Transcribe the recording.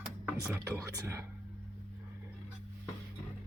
Za to chcę.